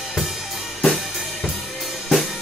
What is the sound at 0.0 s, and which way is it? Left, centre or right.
Drum kit, centre.